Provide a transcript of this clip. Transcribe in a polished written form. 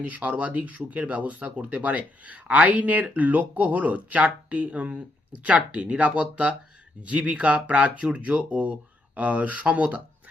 সর্বাধিক সুখের ব্যবস্থা করতে পারে। আইনের লক্ষ্য হলো চারটি: নিরাপত্তা, জীবিকা, প্রাচুর্য ও সমতা।